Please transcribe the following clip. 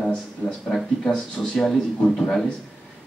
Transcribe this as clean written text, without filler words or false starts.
Las prácticas sociales y culturales.